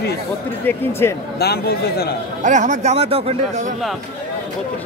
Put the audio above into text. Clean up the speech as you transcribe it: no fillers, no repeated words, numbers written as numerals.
32 দিয়ে কিনছেন, দাম বলতেছে না। আরে আমার জামা দোকান শুনলাম। 32।